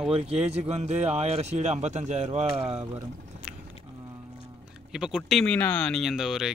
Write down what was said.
ஒரு கேஜிக்கு வந்து 1000 சீடு 55,000 ரூபா வரும். இப்போ குட்டி மீனாக நீங்கள் இந்த ஒரு